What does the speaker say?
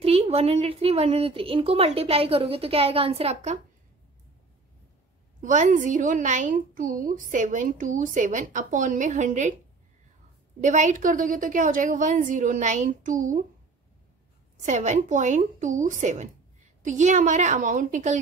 103 103, इनको मल्टीप्लाई करोगे तो क्या आएगा आंसर आपका 1092727 अपॉन में 100 डिवाइड कर दोगे तो क्या हो जाएगा 10927.27। तो ये हमारा अमाउंट निकल।